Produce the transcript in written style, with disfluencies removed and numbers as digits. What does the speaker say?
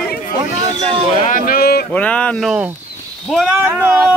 Buon anno! Buon anno! Buon anno!